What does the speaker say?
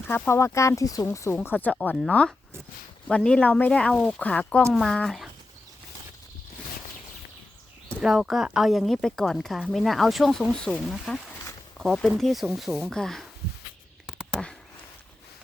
คะเพราะว่าก้านที่สูงสูงเขาจะอ่อนเนาะ วันนี้เราไม่ได้เอาขากล้องมา เราก็เอาอย่างนี้ไปก่อนค่ะมีนาเอาช่วงสูงๆนะคะ ขอเป็นที่สูงๆค่ะ ไป